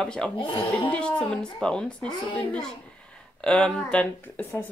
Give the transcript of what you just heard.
Ich, auch nicht so windig, zumindest bei uns nicht so windig. Dann ist das